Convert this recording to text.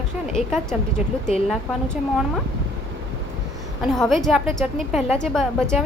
અને એકાદ ચમચી જેટલું તેલ નાખવાનું છે મોણમાં. અને હવે જે આપણે ચટણી પહેલાં જે બચાવી.